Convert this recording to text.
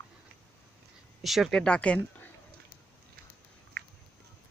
ঈশ্বরকে ডাকেন।